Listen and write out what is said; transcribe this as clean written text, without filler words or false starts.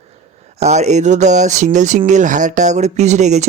আর এই দুটো দাদা সিঙ্গেল সিঙ্গেল 1000 টাকা করে পিস রেখেছে।